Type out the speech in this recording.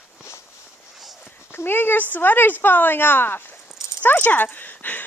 Come here, your sweater's falling off. Sasha!